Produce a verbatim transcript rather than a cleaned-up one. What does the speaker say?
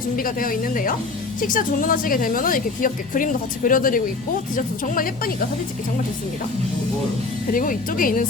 준비가 되어 있는데요. 식사 주문하시게 되면 이렇게 귀엽게 그림도 같이 그려드리고 있고 디저트도 정말 예쁘니까 사진 찍기 정말 좋습니다. 그리고 이쪽에 있는